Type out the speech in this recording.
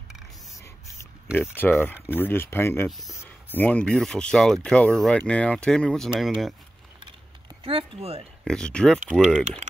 We're just painting it one beautiful solid color right now. Tammy, what's the name of that? Driftwood. It's driftwood.